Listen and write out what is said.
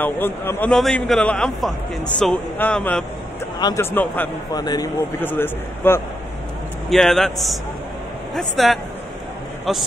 I'm not even gonna lie, I'm fucking salty. I'm just not having fun anymore because of this. But yeah, that's that. I'll